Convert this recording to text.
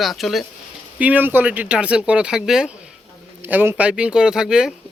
আঁচলে প্রিমিয়াম কোয়ালিটির টার্সেল করা থাকবে এবং পাইপিং করা থাকবে।